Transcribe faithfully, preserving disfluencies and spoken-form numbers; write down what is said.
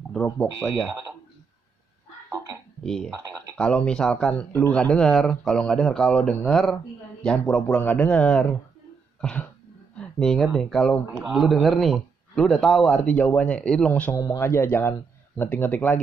Di Dropbox aja. apa tuh? Oke, Iya. ngerti ngerti. Kalau misalkan lu nggak denger, kalau nggak denger, kalau denger jangan pura-pura nggak denger. Nih inget nih, kalau lu denger nih, lu udah tahu arti jawabannya. Ini lu langsung ngomong aja, jangan ngetik-ngetik lagi.